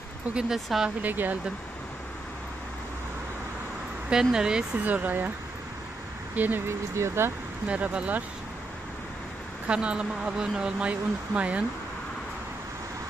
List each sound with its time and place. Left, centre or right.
0.3 s speech: centre
1.0 s speech: right
4.1 s speech: centre
4.7 s speech: right
6.3 s speech: right
7.0 s speech: right
7.6 s speech: right
9.7 s speech: centre